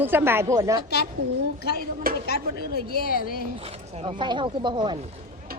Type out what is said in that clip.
สุขสำบายโพดเนาะ กัดหูใครแล้วมันไปกัดคนอื่นเลยแย่เลย เอาไฟเฮาคือบ่ฮ้อน